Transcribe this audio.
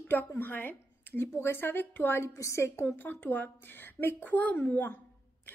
Twa koumsa, hein, li pou res avek twa, li pou sey konpran twa. Me krwar mwa,